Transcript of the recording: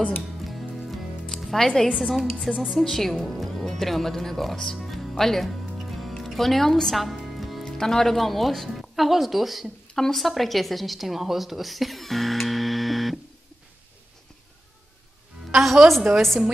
Faz aí, vocês vão sentir o drama do negócio. Olha, vou nem almoçar. Tá na hora do almoço? Arroz doce. Almoçar pra quê se a gente tem um arroz doce? Arroz doce.